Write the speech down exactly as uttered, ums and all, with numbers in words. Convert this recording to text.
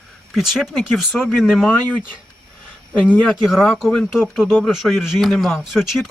Підшипники в собі не мають ніяких раковин, тобто добре, що іржі нема. Все чітко.